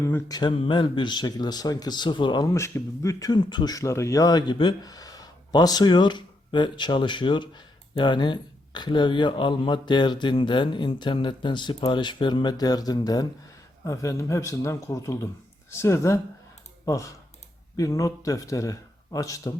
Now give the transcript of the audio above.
Mükemmel bir şekilde sanki sıfır almış gibi bütün tuşları yağ gibi basıyor ve çalışıyor. Yani klavye alma derdinden, internetten sipariş verme derdinden, efendim hepsinden kurtuldum. Size de bak bir not defteri açtım.